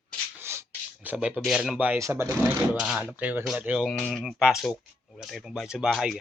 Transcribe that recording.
Sabay pabayaran ng bahay Sabado, mga idol. Hanap tayo kasi wala tayong pasok. Wala tayong pambayad sa bahay.